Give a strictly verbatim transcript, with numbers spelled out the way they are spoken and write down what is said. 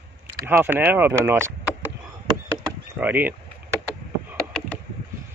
In half an hour, I've got a nice right here.